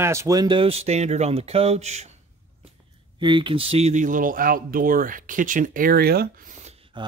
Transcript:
Glass windows, standard on the coach. Here you can see the little outdoor kitchen area.